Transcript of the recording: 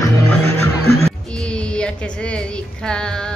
¿Y a qué se dedica?